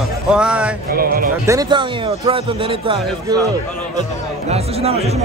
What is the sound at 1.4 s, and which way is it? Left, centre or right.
A man's voice, centre.